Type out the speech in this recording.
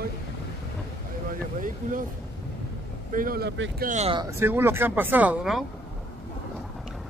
Hay varios vehículos, pero la pesca, según los que han pasado, ¿no?